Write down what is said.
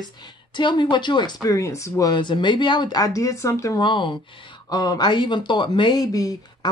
Tell me what your experience was, and maybe I did something wrong. I even thought maybe I